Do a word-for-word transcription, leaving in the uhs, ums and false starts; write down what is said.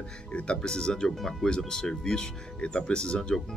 Ele está precisando de alguma coisa no serviço, ele está precisando de algum